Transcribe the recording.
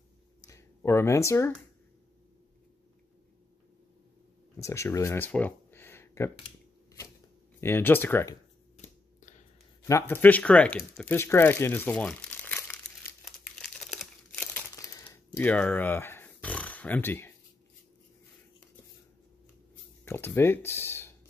Auramancer. That's actually a really nice foil. Okay. And just a Kraken. Not the Fish Kraken. The Fish Kraken is the one. We are empty. Cultivate.